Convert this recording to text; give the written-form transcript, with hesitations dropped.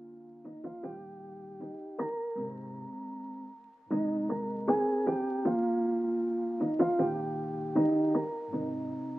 (no speech)